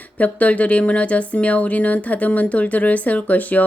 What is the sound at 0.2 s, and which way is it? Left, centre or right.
A woman's voice, left.